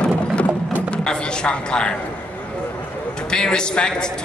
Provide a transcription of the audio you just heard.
Ravi Shankar. To pay respect to